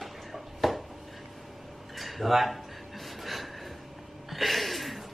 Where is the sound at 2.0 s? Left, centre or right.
Centre.